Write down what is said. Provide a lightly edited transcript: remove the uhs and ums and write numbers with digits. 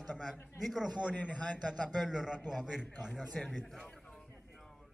Tämä mikrofoni, niin hän tätä pöllöratua virkkaa ja selvittää.